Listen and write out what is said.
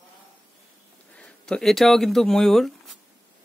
তো এটাও কিন্তু ময়ূর।